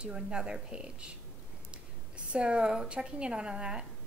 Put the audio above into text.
Do another page. So checking in on that.